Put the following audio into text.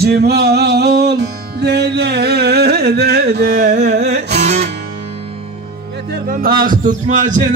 Ol le le le le. Ah tutma.